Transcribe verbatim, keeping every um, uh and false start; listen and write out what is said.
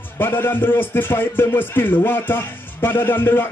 Better than the rusty pipe, them will spill the water. Better than the rock.